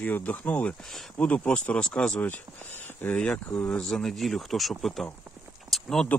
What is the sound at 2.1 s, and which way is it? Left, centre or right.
Speech, left.